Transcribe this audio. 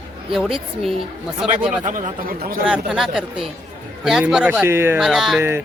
एवढीच मी म्हसोबा देवा प्रार्थना करते. आणि त्याचबरोबर मगाशी मला आपले.